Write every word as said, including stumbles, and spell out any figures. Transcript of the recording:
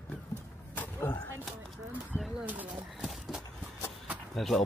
There's little